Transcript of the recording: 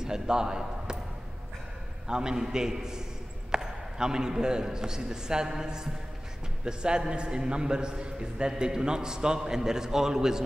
Had died? How many dates? How many birds? You see the sadness? The sadness in numbers is that they do not stop, and there is always